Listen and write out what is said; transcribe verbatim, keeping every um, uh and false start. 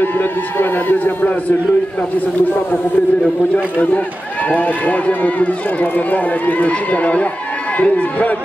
Pilote du citoyen à la deuxième place, Loïc Marty, ça ne bouge pas pour compléter le podium. Donc en troisième position, Jordan Morlac et de chute à l'arrière des.